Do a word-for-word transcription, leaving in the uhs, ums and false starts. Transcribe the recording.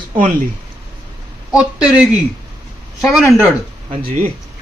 Only. और तेरे की सेवन हंड्रेड। हाँ जी।